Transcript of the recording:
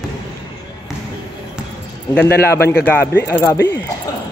Ang ganda laban kagabi.